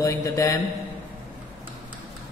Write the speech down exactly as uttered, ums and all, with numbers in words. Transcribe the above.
The dam.